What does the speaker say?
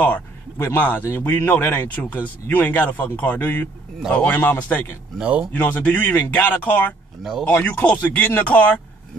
Car with mine, and we know that ain't true because you ain't got a fucking car, do you? No. Or am I mistaken? No. You know what I'm saying? Do you even got a car? No. Are you close to getting a car?